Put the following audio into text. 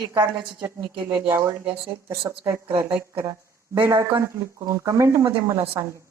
ही कारल्याची चटणी केलेली आवडली असेल तर सबस्क्राईब करा, लाईक करा, bell icon click करून कमेंटमध्ये मला सांगेल.